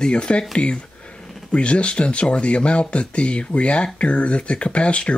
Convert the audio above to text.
The effective resistance, or the amount that the reactor, that the capacitor